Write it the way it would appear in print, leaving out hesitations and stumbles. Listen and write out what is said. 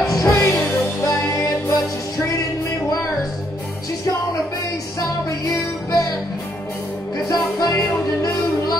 Treated her bad, but she's treated me worse. She's gonna be sorry, you bet, 'cause I found a new love.